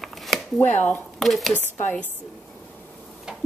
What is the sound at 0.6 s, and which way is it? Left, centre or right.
Speech, left.